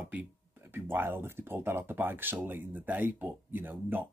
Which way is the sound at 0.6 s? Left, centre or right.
Right.